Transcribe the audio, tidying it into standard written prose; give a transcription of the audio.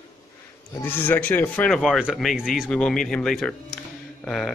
This is actually a friend of ours that makes these. We will meet him later.